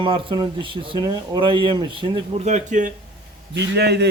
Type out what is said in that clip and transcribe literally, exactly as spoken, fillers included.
Martının dişisini orayı yemiş. Şimdi buradaki bilyeyi de